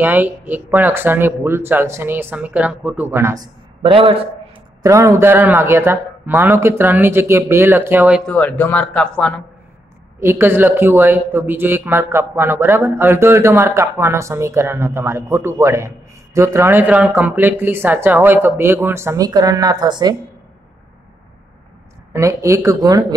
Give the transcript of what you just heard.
ક્યાંય એક પણ અક્ષરની ભૂલ ચાલશે નહીં, એ સમીકરણ ખોટું ગણાશે, બરાબર? ત્રણ ઉદાહરણ માગ્યા હતા. માનો કે ત્રણની જગ્યાએ બે લખ્યા હોય તો અડધો માર્ક કાપવાનો, એક જ લખ્યું હોય તો બીજો એક માર્ક કાપવાનો, બરાબર? અડધો અડધો માર્ક કાપવાનો સમીકરણનો, તમારે ખોટું પડે એમ. જો ત્રણે ત્રણ કમ્પ્લીટલી સાચા હોય તો 2 ગુણ સમીકરણના થશે અને 1 ગુણ.